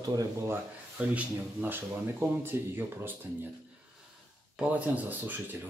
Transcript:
Которая была лишняя в нашей ванной комнате, ее просто нет. Полотенцесушитель.